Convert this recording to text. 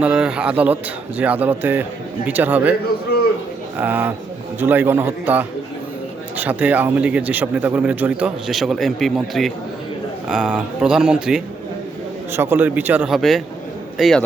আদালত, যে আদালতে বিচার হবে জুলাই গণহত্যা সাথে আওয়ামী লীগের যেসব নেতাকর্মীরা জড়িত, যে সকল এমপি, মন্ত্রী, প্রধানমন্ত্রী, সকলের বিচার হবে এই আদালত।